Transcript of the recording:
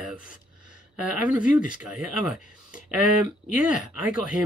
I haven't reviewed this guy yet, have I? Yeah, I got him.